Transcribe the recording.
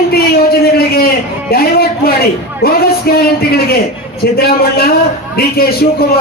ಯೋಜನೆಗಳಿಗೆ ಡೈವರ್ಟ್ ಮಾಡಿ bogus ಗ್ಯಾರಂಟಿಗಳಿಗೆ Siddaramanna, DK Shivakumar.